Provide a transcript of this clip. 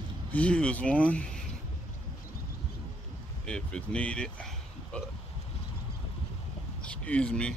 Use one if it's needed, but excuse me.